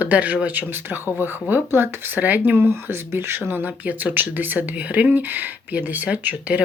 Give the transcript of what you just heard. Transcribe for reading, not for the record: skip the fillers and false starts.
Одержувачам страхових виплат в середньому збільшено на 562 гривні 54.